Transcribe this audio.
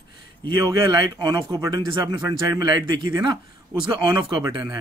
ये हो गया light on off का बटन, जैसे आपने फ्रंट साइड में लाइट देखी थी ना, उसका ऑन ऑफ का बटन है।